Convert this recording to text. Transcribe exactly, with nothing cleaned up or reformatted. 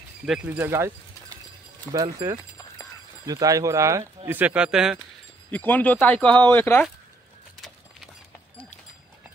देख लीजिए गाइस, बैल से जुताई हो रहा है। इसे कहते हैं, ये कौन जोताई कहा हो एकरा?